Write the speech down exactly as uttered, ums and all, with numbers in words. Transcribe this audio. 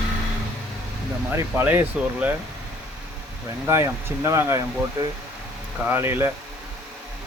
இந்த மாதிரி பழைய சோறில் வெங்காயம், சின்ன வெங்காயம் போட்டு காலையில்.